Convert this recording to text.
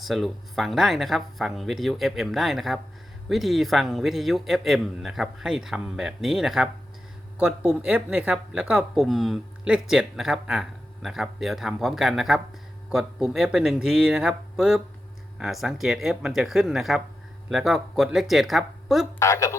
สรุปฟังได้นะครับ ฟังวิทยุ FM ได้นะครับ วิธีฟังวิทยุ FM นะครับให้ทำแบบนี้นะครับ กดปุ่ม F นี่ครับแล้วก็ปุ่มเลข 7 นะครับอ่ะนะครับ เดี๋ยวทำพร้อมกันนะครับ กดปุ่ม F ไปหนึ่งทีนะครับปุ๊บสังเกต F มันจะขึ้นนะครับ แล้วก็กดเลข 7 ครับปุ๊บ เกือบทุก